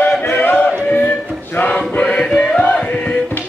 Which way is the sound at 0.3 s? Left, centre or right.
Left.